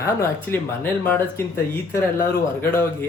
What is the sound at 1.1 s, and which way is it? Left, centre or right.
Speech, centre.